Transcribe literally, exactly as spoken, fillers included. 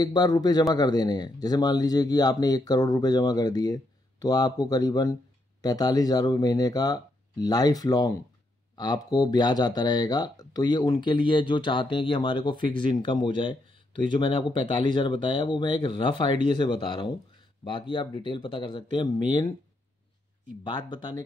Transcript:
एक बार रुपए जमा कर देने हैं। जैसे मान लीजिए कि आपने एक करोड़ रुपए जमा कर दिए तो आपको करीबन पैंतालीस हज़ार रुपये महीने का लाइफ लॉन्ग आपको ब्याज आता रहेगा। तो ये उनके लिए जो चाहते हैं कि हमारे को फिक्स्ड इनकम हो जाए, तो ये जो मैंने आपको पैंतालीस हज़ार बताया वो मैं एक रफ़ आइडिया से बता रहा हूँ, बाकी आप डिटेल पता कर सकते हैं। मेन बात बताने।